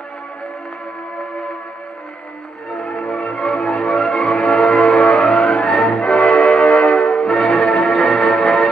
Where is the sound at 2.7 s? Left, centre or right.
Left.